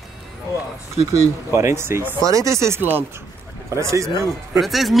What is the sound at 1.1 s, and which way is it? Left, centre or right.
Speech, right.